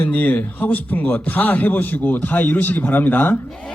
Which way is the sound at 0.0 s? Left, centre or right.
Left.